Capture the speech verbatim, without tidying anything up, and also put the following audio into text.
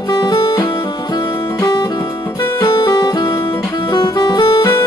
(no speech)